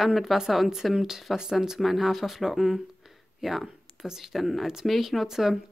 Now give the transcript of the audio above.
An mit Wasser und Zimt, was dann zu meinen Haferflocken, ja, was ich dann als Milch nutze.